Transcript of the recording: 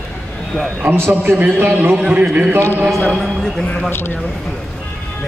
हम सबके नेता, लोकप्रिय नेता।